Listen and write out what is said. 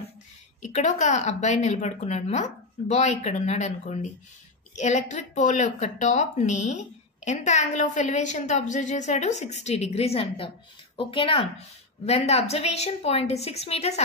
ఇక్కడ ఒక అబ్బాయి నిలబడుకున్నాడు మా, బాయ్ ఇక్కడ ఉన్నాడు అనుకోండి. ఎలక్ట్రిక్ పోల్ యొక్క టాప్ని ఎంత యాంగిల్ ఆఫ్ ఎలివేషన్తో అబ్జర్వ్ చేశాడు? 60 డిగ్రీస్ అంట. ఓకేనా? When the observation point 6 meters.